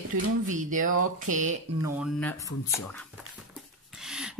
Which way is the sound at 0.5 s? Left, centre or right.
Right.